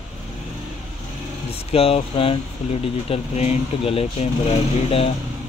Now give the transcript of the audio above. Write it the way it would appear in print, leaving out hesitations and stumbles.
जिसका front fully digital print, गले पे एम्ब्रॉयडर्ड है।